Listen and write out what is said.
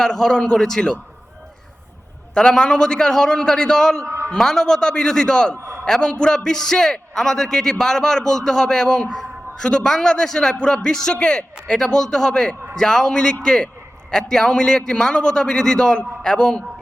হরণ করেছিল। তারা মানবাধিকার হরণকারী দল, মানবতা বিরোধী দল, এবং পুরা বিশ্বে আমাদেরকে এটি বারবার বলতে হবে এবং শুধু বাংলাদেশে নয়, পুরো বিশ্বকে এটা বলতে হবে যে আওয়ামী লীগ একটি মানবতা বিরোধী দল এবং।